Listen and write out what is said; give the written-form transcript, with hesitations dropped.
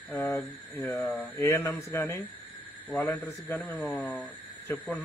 ANMs కానీ volunteers కానీ మేము చెప్పుకుంటున్నాం.